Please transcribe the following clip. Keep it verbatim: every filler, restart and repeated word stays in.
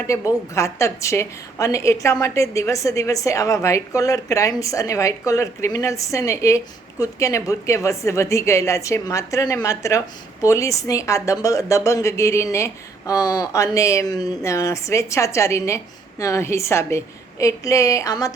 માટે બહુ ઘાતક છે અને એટલા માટે દિવસે દિવસે આવા white caller crimes અને white caller criminals છે ને એ કૂદકે ને ભૂસકે વધી ગયેલા છે, માત્ર ને માત્ર પોલીસની આ દબંગગીરીને અને સ્વેચ્છાચારીને હિસાબે. એટલે આમાં.